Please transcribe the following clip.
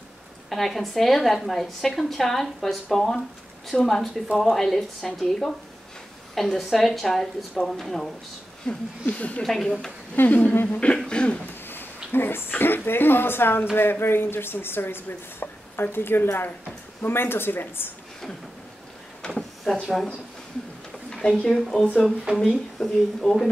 And I can say that my second child was born 2 months before I left San Diego, and the third child is born in Aarhus. Thank you. Yes, they all sound very, very interesting stories with particular momentous events. That's right. Thank you also from me for the organizers.